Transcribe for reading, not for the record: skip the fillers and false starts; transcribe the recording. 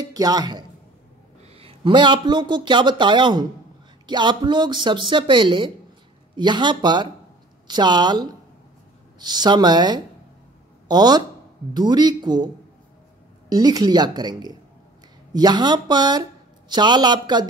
क्या है। मैं आप लोगों को क्या बताया हूं कि आप लोग सबसे पहले यहाँ पर चाल, समय और दूरी को लिख लिया करेंगे। यहाँ पर चाल आपका।